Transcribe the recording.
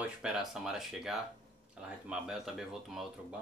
Vou esperar a Samara chegar. Ela vai tomar banho, eu também vou tomar outro banho.